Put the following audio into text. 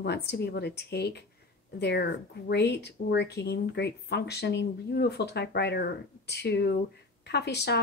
Wants to be able to take their great working, great functioning, beautiful typewriter to coffee shop.